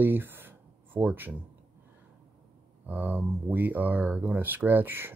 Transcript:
Leaf Fortune. We are going to scratch.